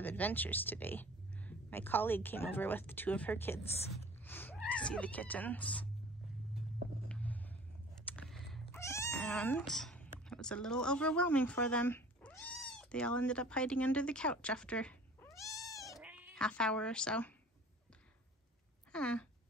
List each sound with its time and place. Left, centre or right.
0.0 s speech: centre
7.1 s vehicle: centre
8.0 s cat: centre
16.0 s speech: centre
18.9 s speech: centre